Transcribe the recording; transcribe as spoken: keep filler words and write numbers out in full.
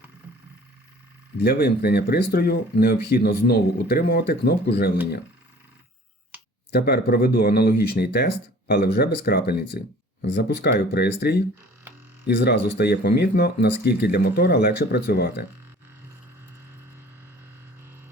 Для вимкнення пристрою необхідно знову утримувати кнопку живлення. Тепер проведу аналогічний тест, але вже без крапельниці. Запускаю пристрій, і зразу стає помітно, наскільки для мотора легше працювати.